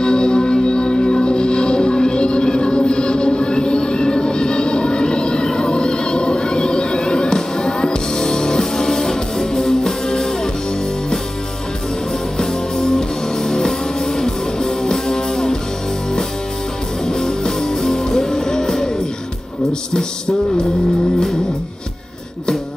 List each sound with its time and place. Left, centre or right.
0.0 s music: left
12.4 s music: centre
17.0 s music: centre